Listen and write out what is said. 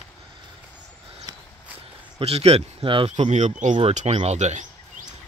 Which is good. That would put me over a 20-mile day.